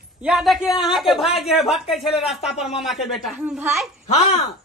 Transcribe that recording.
या देखिए अहाँ के भाई जे है भटकै छलै रास्ता पर, मामा के बेटा। भाई? हाँ।